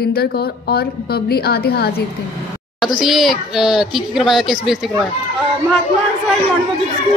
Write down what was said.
इंदर कौर और बबली आदि हाजिर थे। ਤੁਸੀਂ ਇਹ ਕੀ ਕੀ ਕਰਵਾਇਆ, ਕਿਸ ਬੇਸ ਤੇ ਕਰਵਾਇਆ? Mahatma sir model public school.